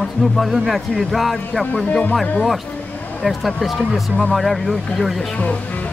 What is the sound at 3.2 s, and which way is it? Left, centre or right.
Speech, centre.